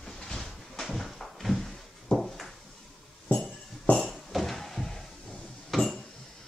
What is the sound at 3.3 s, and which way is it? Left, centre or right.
Music, left.